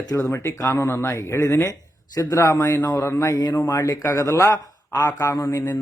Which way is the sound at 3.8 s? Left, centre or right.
Left.